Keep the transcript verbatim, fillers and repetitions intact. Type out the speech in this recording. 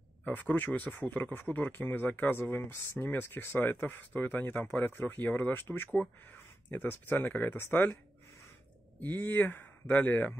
Вкручивается футорка. Футорки мы заказываем с немецких сайтов. Стоят они там порядка трёх евро за штучку. Это специальная какая-то сталь. И далее.